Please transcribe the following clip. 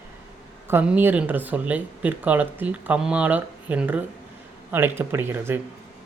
கம்மியர் என்ற சொல்லை பிற்காலத்தில் கம்மாளர் என்று அழைக்கப்படுகிறது.